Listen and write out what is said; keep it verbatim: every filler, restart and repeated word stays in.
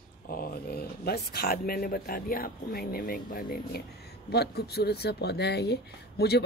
और बस खाद मैंने बता दिया आपको, महीने में एक बार देनी है। बहुत खूबसूरत सा पौधा है ये, मुझे।